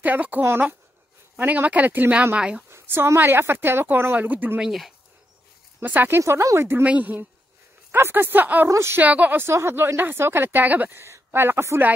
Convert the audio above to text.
Afarteeda koono aniga ma kala tilmaamaayo. Soomaaliya afarteeda koono waa lagu dulman yahay, masaakiintoo dhan way dulman yihiin. Qof kasta oo run sheego oo soo hadlo, indhaha soo kala taagaba, waa la qafulaya.